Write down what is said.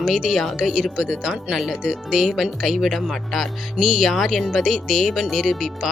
அமைதியாக இருப்பதுதான் நல்லது. தேவன் கைவிட மாட்டார். நீ யார் என்பதை தேவன் நிரூபிப்பார்.